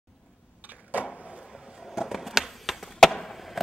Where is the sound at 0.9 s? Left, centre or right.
Right.